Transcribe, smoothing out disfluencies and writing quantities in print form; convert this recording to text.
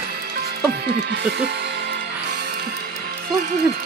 선풍기. 선풍기.